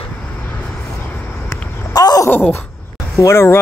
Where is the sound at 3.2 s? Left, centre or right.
Left.